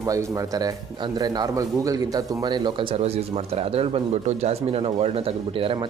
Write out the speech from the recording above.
ತುಂಬ ಯೂಸ್ ಮಾಡ್ತಾರೆ. ಅಂದರೆ ನಾರ್ಮಲ್ ಗೂಗಲ್ಗಿಂತ ತುಂಬಾ local servers use ಮಾಡ್ತಾರೆ. ಅದರಲ್ಲಿ ಬಂದ್ಬಿಟ್ಟು ಜಾಸ್ಮಿನ್ ಅನ್ನೋ ವರ್ಡ್ನ ತೆಗೆದುಬಿಟ್ಟಿದ್ದಾರೆ.